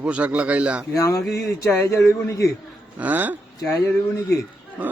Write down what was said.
পোশাক লাগাইলা। আমার কি 4000 রইব নাকি? হ্যাঁ, 4000 রইব নাকি?